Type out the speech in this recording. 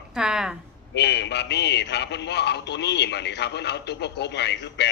ค่ะ เออ บัดนี้ถ้าเพิ่นบ่เอาตัวนี้ บัดนี้ถ้าเพิ่นเอาตัวประกบให้คือ